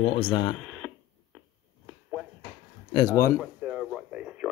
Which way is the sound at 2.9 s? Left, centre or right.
Left.